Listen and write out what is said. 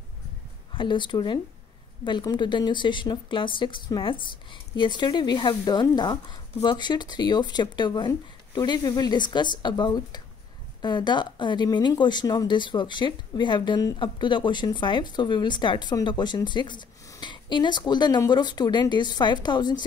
Hello student, welcome to the new session of class 6 maths. Yesterday we have done the worksheet 3 of chapter 1. Today we will discuss about the remaining question of this worksheet. We have done up to the question 5, so we will start from the question 6. In a school, the number of students is 5600.